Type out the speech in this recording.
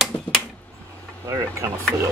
There it kind of fell.